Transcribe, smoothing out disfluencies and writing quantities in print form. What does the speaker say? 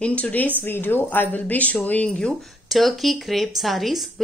In today's video, I will be showing you Turkey crepe sarees.